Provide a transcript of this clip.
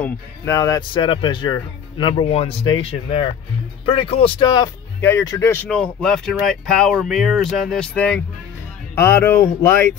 Now that's set up as your number one station there. Pretty cool stuff. Got your traditional left and right power mirrors on this thing. Auto lights.